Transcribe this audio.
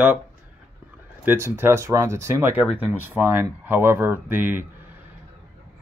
Up, did some test runs. It seemed like everything was fine. However, the